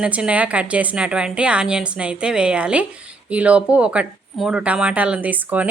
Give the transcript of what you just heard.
చిన్న చిన్నగా కట్ చేసినటువంటి ఆనియన్స్ని అయితే వేయాలి. ఈలోపు ఒక 3 టమాటాలను తీసుకొని.